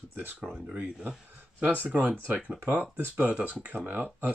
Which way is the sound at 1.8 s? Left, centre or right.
Right.